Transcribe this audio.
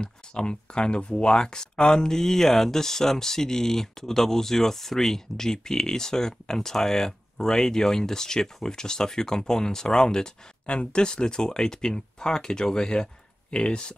Some kind of wax. And yeah, this CD2003GP is an entire radio in this chip with just a few components around it. And this little 8-pin package over here is